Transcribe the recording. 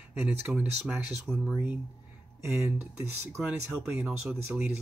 And it's going to smash this one Marine. And this grunt is helping, and also this elite is